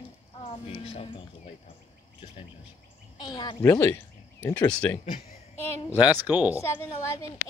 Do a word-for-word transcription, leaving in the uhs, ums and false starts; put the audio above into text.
Um, The southbound's a light top, just engines. And Really? Interesting. And That's cool. seven eleven.